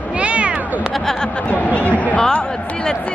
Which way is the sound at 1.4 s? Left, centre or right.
Left.